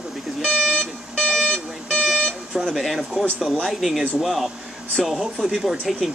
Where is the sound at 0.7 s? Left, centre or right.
Centre.